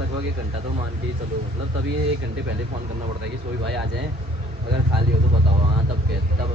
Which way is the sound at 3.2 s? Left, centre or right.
Right.